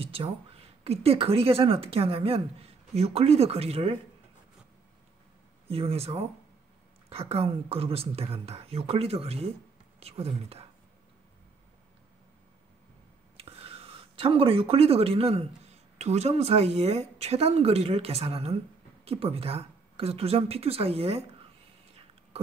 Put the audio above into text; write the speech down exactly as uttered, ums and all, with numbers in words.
있죠. 이때 거리 계산은 어떻게 하냐면 유클리드 거리를 이용해서 가까운 그룹을 선택한다. 유클리드 거리 키워드입니다. 참고로 유클리드 거리는 두 점 사이의 최단 거리를 계산하는 기법이다. 그래서 두 점 피큐 사이에